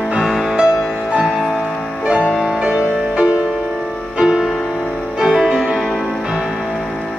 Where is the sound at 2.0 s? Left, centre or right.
Centre.